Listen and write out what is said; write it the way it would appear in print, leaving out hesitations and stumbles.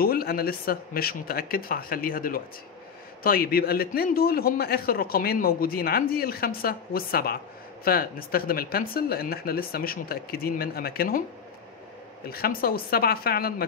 دول أنا لسه مش متأكد فهخليها دلوقتي. طيب يبقى الاتنين دول هم آخر رقمين موجودين عندي، الخمسة والسبعة، فنستخدم ال pencil لأن إحنا لسه مش متأكدين من اماكنهم. الخمسة والسبعة فعلا.